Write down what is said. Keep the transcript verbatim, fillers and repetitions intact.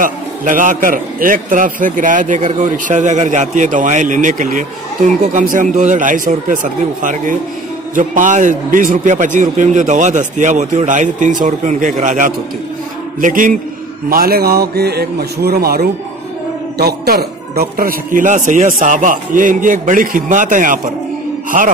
लगाकर एक तरफ से किराया देकर के वो रिक्शा से अगर जाती है दवाएं लेने के लिए तो उनको कम से कम दो से ढाई सौ रुपये सर्दी बुखार के जो पाँच बीस रुपया पच्चीस रुपये में जो दवा दस्तियाब होती है वो ढाई से तीन सौ रुपये उनके अखराजात होती है। लेकिन मालेगांव के एक मशहूर मारूफ डॉक्टर डॉक्टर शकीला सैयद साहबा, ये इनकी एक बड़ी खिदमत है यहाँ पर हर।